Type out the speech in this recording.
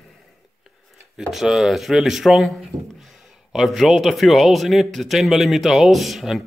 It's really strong. I've drilled a few holes in it, 10 millimeter holes, and